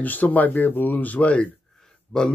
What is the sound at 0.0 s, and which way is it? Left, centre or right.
Speech, left.